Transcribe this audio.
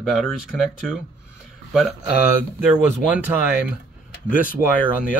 Batteries connect to. But there was one time this wire on the